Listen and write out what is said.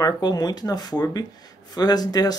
Marcou muito na FURB foi as